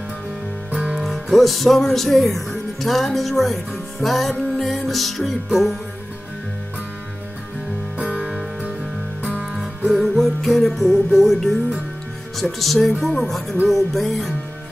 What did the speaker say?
'Cause summer's here and the time is right for fighting in the street, boy. Well, what can a poor boy do except to sing for a rock and roll band?